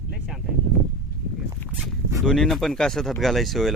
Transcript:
लय शांत आहे. दोन्हीनं पण कासत हात घालायची सवय.